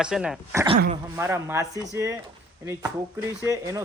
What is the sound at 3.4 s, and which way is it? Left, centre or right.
Speech, centre.